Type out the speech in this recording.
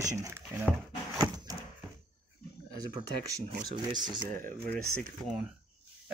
You know, as a protection. Also, this is a very thick bone.